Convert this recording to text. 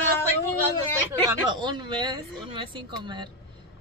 Estoy jugando, estoy jugando. Un mes sin comer.